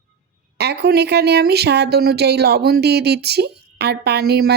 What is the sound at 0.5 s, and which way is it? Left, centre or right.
Speech, right.